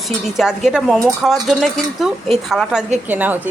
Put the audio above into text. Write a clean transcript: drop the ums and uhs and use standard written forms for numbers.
বসিয়ে দিচ্ছি। আজকে এটা মোমো খাওয়ার জন্য কিন্তু এই থালাটা আজকে কেনা হয়েছে।